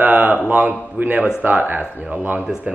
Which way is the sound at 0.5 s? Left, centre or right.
Right.